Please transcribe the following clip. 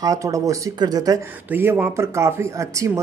हाथ थोड़ा बहुत सिकुड़ जाता है, तो ये वहाँ पर काफ़ी अच्छी।